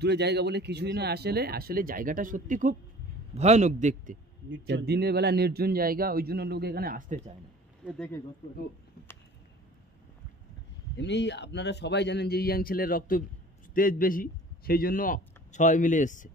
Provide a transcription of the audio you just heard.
দূরে জায়গা বলে কিছুই নয়, আসলে আসলে জায়গাটা সত্যি খুব ভয়ানক দেখতে। দিনের বেলা নির্জন জায়গা, ওই জন্য লোক এখানে আসতে চায় না। তো এমনি আপনারা সবাই জানেন যে ইয়াং ছেলের রক্ত তেজ বেশি, সেই জন্য সবাই মিলে এসছে।